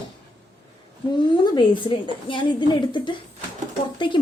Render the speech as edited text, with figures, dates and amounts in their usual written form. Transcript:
3 ബേസിലുണ്ട്. ഞാൻ ഇതിനെടുത്തിട്ട് പുറത്തേക്ക്.